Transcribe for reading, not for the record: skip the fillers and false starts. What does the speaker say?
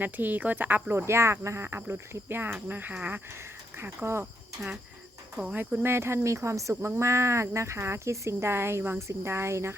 นาทีก็จะอัปโหลดยากนะคะ อัปโหลดคลิปยากนะคะ ค่ะก็นะ ขอให้คุณแม่ท่านมีความสุขมากๆนะคะ คิดสิ่งใดหวังสิ่งใดนะคะ